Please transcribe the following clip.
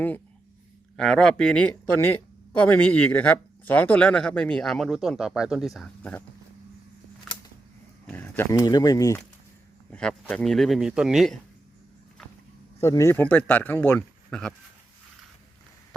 รอบปีนี้ต้นนี้ก็ไม่มีอีกนะครับสองต้นแล้วนะครับ ไม่มีมาดูต้นต่อไปต้นที่สามนะครับ จะมีหรือไม่มี นะครับจะมีหรือไม่มีต้นนี้ ต้นนี้ผมไปตัดข้างบนนะครับ